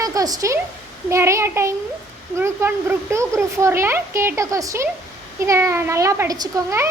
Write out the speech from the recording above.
Question நிறைய time group 1, group 2, group 4ல் கேட்ட question. இதை நல்லா படிச்சுக்கோங்க.